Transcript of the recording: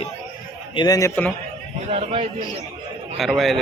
ఇదేం చెప్తున్నావు? 65.